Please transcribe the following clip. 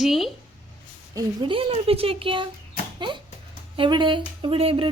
എവിടെയാണ് ഒളിപ്പിച്ചേക്കാ? എവിടെ എവിടെ?